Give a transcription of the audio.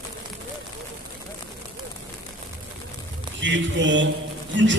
Хитко.